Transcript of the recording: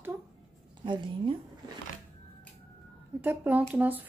A linha. E tá pronto o nosso